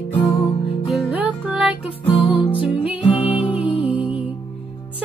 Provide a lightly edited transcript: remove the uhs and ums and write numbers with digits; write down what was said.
Cool. You look like a fool to me.